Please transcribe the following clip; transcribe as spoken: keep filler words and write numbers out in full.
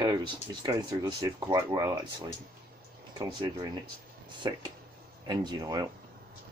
Goes. It's going through the sieve quite well actually, considering it's thick engine oil.